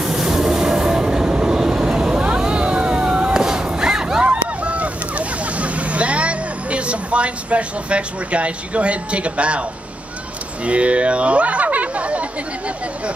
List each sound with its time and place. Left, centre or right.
0.0 s train: centre
1.6 s vehicle: centre
2.2 s a sound: right
10.6 s speech: right